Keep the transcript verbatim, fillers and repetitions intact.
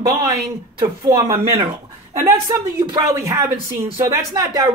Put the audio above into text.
Combine to form a mineral. And that's something you probably haven't seen, so that's not that